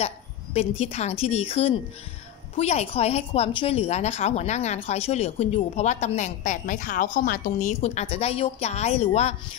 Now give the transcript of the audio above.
จะเป็นทิศทางที่ดีขึ้น ผู้ใหญ่คอยให้ความช่วยเหลือนะคะ หัวหน้างานคอยช่วยเหลือคุณอยู่ เพราะว่าตำแหน่ง 8 ไม้เท้าเข้ามาตรงนี้ คุณอาจจะได้โยกย้ายหรือว่า